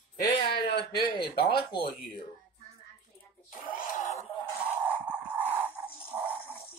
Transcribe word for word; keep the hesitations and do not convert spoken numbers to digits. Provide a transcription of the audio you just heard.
Here I here a doll for you. Uh, Tom actually got the shape.